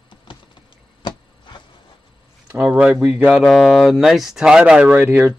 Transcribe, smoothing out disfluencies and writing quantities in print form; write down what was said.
All right, we got a nice tie-dye right here.